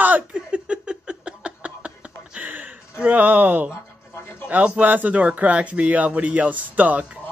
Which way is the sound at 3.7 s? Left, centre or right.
Left.